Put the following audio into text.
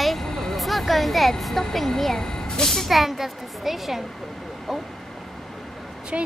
It's not going there, it's stopping here. This is the end of the station. Oh. Train.